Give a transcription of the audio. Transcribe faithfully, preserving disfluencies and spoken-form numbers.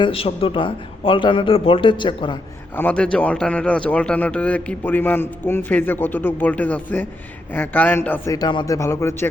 শব্দটা alternator voltage check করা। আমাদের যে অল্টারনেটর আছে, অল্টারনেটরে কী পরিমাণ, কোন ফেজে কতটুকু ভোল্টেজ আছে, কারেন্ট আছে, এটা আমাদের ভালো করে চেক।